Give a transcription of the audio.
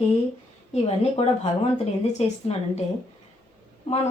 ఇవన్నీ కూడా భగవంతుడు ఎందుకు చేస్తున్నాడంటే మనం.